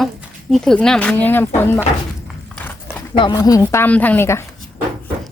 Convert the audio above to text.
มันถึกน้ำมันยังน้ำฝนบ่ ดอกมังหุงตำทางนี้กะ